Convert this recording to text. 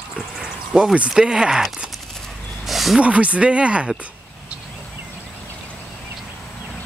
What was that? What was that?